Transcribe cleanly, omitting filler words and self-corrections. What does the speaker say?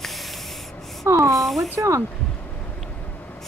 Aw, what's wrong?